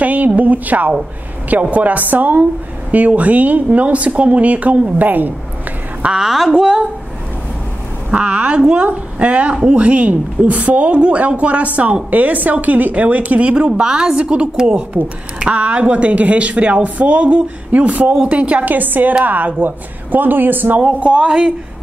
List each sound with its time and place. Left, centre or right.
0.0 s a sound: right
0.4 s a woman's voice: right
6.1 s a woman's voice: centre
6.5 s a woman's voice: centre
8.1 s a woman's voice: right
18.7 s speech: right
20.8 s a woman's voice: right